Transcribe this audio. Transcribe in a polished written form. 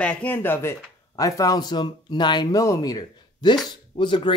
Back end of it, I found some 9mm. This was a great